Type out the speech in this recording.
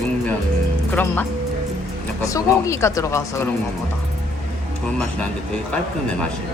육면 그런 맛? 약간 소고기가 들어가서 그런가 보다. 그런 맛이 나는데 되게 깔끔해 맛이.